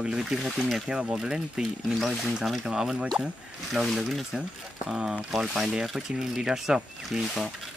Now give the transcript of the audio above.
Logi logi tikhlai twi maya phiya ba bo belai no twi ni bagwi jwngjal wngwi tongo, aboni bagwi chwng logi logi no chwng kol pailaiya kho chini leaders rok tei ko.